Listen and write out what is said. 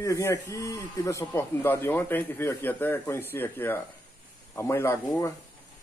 Eu vim aqui e tive essa oportunidade ontem, a gente veio aqui até conhecer aqui a Mãe Lagoa.